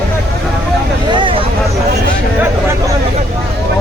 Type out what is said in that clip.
সন্ধ্যার উদ্দেশ্যে।